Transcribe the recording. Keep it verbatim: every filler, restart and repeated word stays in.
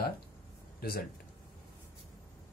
Our result.